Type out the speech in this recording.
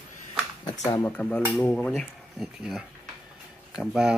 Exam và Camba Lulu các bác nhé. Đấy, thì Camba.